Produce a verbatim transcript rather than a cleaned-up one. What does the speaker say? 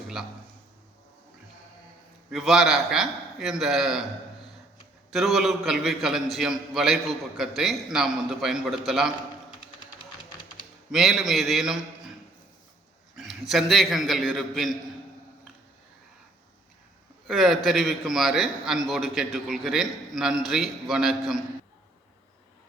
இவ்வாறாக இந்த திருவள்ளூர் கல்வி களஞ்சியம் வலைப்பு பக்கத்தை நாம் வந்து பயன்படுத்தலாம். மேலும் ஏதேனும் சந்தேகங்கள் இருப்பின் தெரிவிக்குமாறு அன்போடு கேட்டுக்கொள்கிறேன். நன்றி, வணக்கம்.